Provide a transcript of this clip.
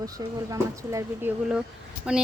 অবশ্যই বলবো আমার চুলার ভিডিওগুলো অনেক।